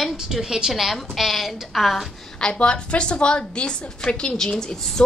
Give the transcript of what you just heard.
Went to H&M and I bought, first of all, this freaking jeans. It's so